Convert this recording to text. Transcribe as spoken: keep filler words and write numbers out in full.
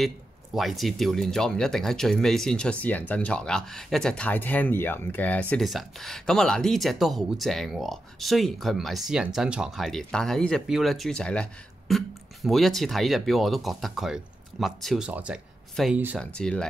位置調亂咗，唔一定喺最尾先出私人珍藏噶。一隻 Titanium 嘅 Citizen，咁啊嗱，呢隻都好正喎。雖然佢唔係私人珍藏系列，但係呢隻錶咧，豬仔咧，每一次睇呢隻錶我都覺得佢物超所值，非常之靚。